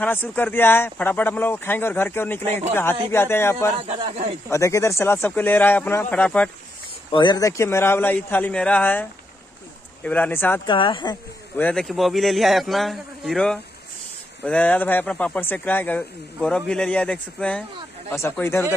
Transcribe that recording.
खाना शुरू कर दिया है, फटाफट हम लोग खाएंगे और घर की ओर निकलेंगे क्योंकि हाथी भी आते हैं यहाँ पर। और देखिए इधर सलाद सबको ले रहा है अपना फटाफट। और इधर देखिए मेरा वाला ये थाली मेरा है, ये वाला निषाद का है। उधर देखिए वो भी ले लिया है अपना हीरो। उधर आजाद भाई अपना पापड़ सेक रहा है, गौरव भी ले लिया है, देख सकते हैं। और सबको इधर उधर।